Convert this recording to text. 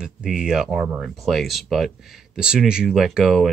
the armor in place. But as soon as you let go